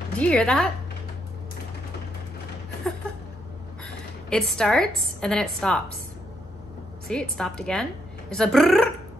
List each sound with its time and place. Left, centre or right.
0.2 s a woman's voice: centre
3.8 s a woman's voice: centre
7.1 s a woman's voice: centre